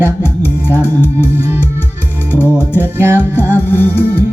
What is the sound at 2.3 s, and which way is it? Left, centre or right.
Music, left.